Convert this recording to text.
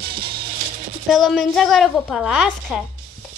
Pelo menos agora eu vou pra Alasca.